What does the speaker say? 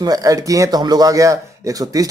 में ऐड किए हैं तो हम लोग आ गया 130।